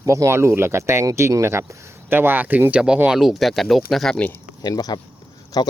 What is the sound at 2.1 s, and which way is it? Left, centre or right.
Speech, right.